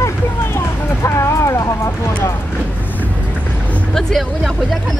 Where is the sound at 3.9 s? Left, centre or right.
Centre.